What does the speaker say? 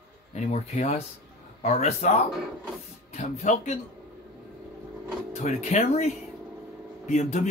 Any more chaos? RSR? Cam Falcon? Toyota Camry? BMW.